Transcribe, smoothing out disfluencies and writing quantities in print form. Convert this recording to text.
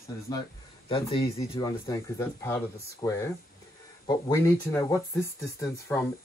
So there's no, that's easy to understand because that's part of the square. But we need to know what's this distance from